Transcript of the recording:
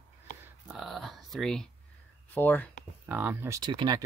3, 4. There's two connectors.